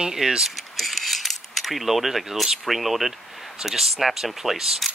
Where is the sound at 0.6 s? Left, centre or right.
Centre.